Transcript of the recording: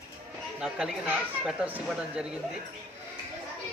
నాకు కలిగిన స్వెటర్స్ ఇవ్వడం జరిగింది.